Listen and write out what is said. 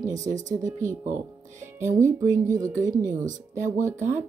Witnesses to the people. And we bring you the good news that what God